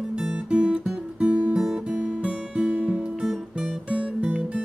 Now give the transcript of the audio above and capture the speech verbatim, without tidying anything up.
(no speech)